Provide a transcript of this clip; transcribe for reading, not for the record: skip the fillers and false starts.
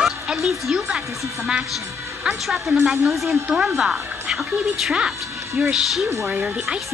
At least you got to see some action. I'm trapped in the Magnosian Thorn Bog. How can you be trapped? You're a she-warrior of the Icy.